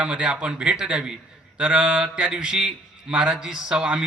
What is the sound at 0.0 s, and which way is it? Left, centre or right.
A man's voice, centre.